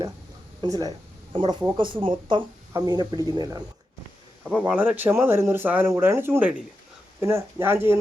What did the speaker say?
മനസ്സിലായോ? നമ്മുടെ ഫോക്കസ് മൊത്തം ആ മീനെ പിടിക്കുന്നതിലാണ്. അപ്പോൾ വളരെ ക്ഷമ തരുന്നൊരു സാധനം കൂടെയാണ് ചൂണ്ടയിടൽ. പിന്നെ ഞാൻ ചെയ്യുന്ന.